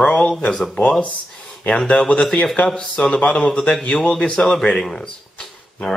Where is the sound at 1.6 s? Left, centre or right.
Left.